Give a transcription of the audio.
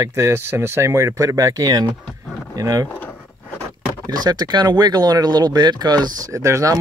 Like this, and the same way to put it back in, you know. You just have to kind of wiggle on it a little bit because there's not